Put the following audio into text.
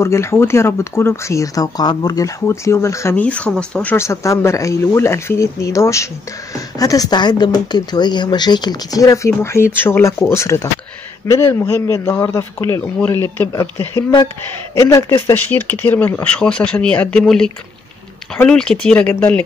برج الحوت، يا رب تكونوا بخير. توقعات برج الحوت ليوم الخميس 15 سبتمبر أيلول 2022. هتستعد، ممكن تواجه مشاكل كتيرة في محيط شغلك وأسرتك. من المهم النهاردة في كل الأمور اللي بتبقى بتهمك إنك تستشير كتير من الأشخاص عشان يقدموا لك حلول كتيرة جدا.